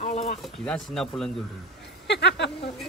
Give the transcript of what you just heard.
அவ்வளவுதான். இதான் சின்ன புள்ளன்னு சொல்றீங்க.